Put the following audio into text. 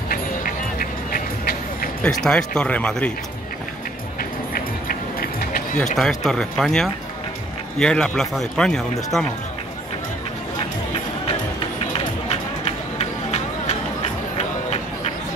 Esta es Torre Madrid. Y esta es Torre España. Y es la Plaza de España donde estamos.